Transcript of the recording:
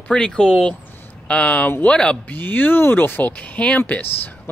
Pretty cool. What a beautiful campus.